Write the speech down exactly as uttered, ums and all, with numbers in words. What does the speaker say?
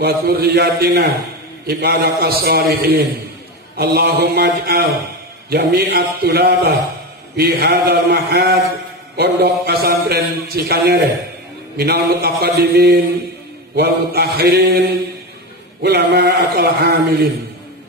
Wa dzurriyyatina ibadaka sholihin. Allahumma ij'al jami'at tulabah fi hadzal mahad Pondok Pesantren Cikanyere minal mutaqaddimin wal mutakhirin ulama akal hamilin.